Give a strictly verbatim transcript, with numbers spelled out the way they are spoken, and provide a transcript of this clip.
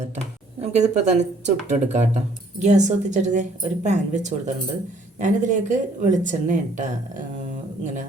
കേട്ടോ. നമുക്കിതിപ്പോൾ തന്നെ ചുട്ടെടുക്കാം കേട്ടോ. ഗ്യാസ് കത്തിച്ചിട്ട് ഒരു പാൻ വെച്ച് കൊടുത്തിട്ടുണ്ട്. ഞാനിതിലേക്ക് വെളിച്ചെണ്ണ കേട്ടോ ഇങ്ങനെ.